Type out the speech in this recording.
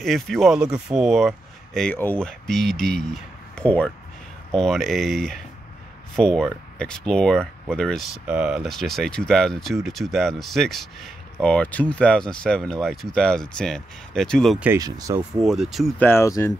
If you are looking for a OBD port on a Ford Explorer, whether it's let's just say 2002 to 2006 or 2007 to like 2010, there are two locations. So for the 2000